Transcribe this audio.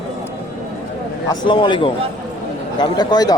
আসসালামু আলাইকুম। গাভীটা কয় দাঁত?